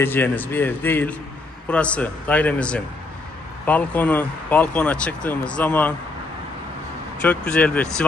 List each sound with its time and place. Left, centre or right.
0.0 s a man's voice: centre
7.2 s speech: centre